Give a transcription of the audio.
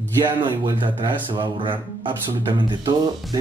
Ya no hay vuelta atrás, se va a borrar absolutamente todo.